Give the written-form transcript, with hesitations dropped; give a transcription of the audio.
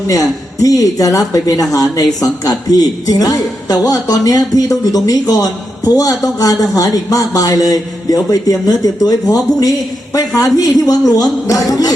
เนี่ยพี่จะรับไปเป็นอาหารในสังกัดพี่ จริงนะพี่ แต่ว่าตอนเนี้ยพี่ต้องอยู่ตรงนี้ก่อน เพราะว่าต้องการทหารอีกมากมายเลย เดี๋ยวไปเตรียมเนื้อเตรียมตัวให้พร้อมพรุ่งนี้ไปหาพี่ที่วังหลวง ได้ครับพี่